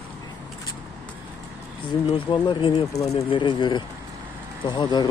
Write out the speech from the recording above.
Bizim lojmanlar yeni yapılan evlere göre daha dar.